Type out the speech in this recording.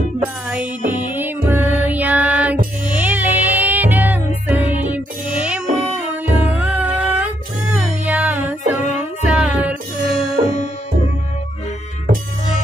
बायदि मैया गेलेदोंसै बे मुलुग मैया संसारखौ।